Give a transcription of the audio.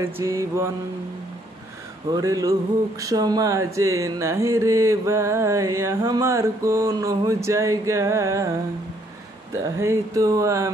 জীবন। ওরে লোক সমাজে নাই রে ভাই আমার কোনো জায়গা, তাই তো।